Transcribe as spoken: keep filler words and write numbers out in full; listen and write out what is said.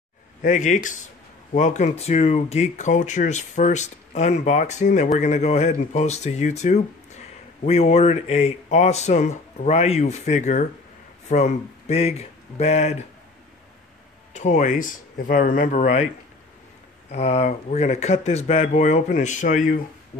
Hey geeks, welcome to Geek Culture's first unboxing that we're gonna go ahead and post to YouTube. We ordered a awesome Ryu figure from Big Bad Toys, if I remember right. Uh, we're gonna cut this bad boy open and show you.